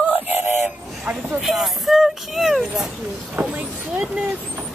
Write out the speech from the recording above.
Look at him. I'm so He's so cute. Oh my goodness.